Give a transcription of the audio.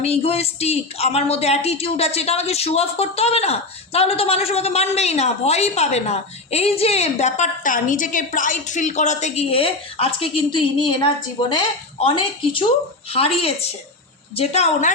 Egoistic, আমার মধ্যে attitude আছে, এটা আমাকে শো অফ করতে হবে না? তাহলে তো মানুষ আমাকে মানবেই না, ভয়ই পাবে না। এই যে ব্যাপারটা, নিজেকে প্রাইড ফিল করাতে গিয়ে আজকে কিন্তু ইনি এনার জীবনে অনেক কিছু হারিয়েছে, যেটা ওনার।